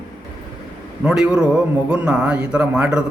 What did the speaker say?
ನೋಡಿ, ಇವರು ಮಗುನ ಈ ಥರ ಮಾಡಿರೋದು.